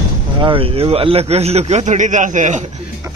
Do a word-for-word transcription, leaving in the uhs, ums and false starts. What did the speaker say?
हाँ भाई, ये अल्लाह को लोग क्यों थोड़ी दास है।